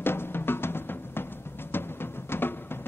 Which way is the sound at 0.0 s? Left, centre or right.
Left.